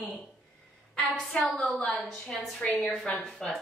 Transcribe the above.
Exhale, low lunge, hands frame your front foot.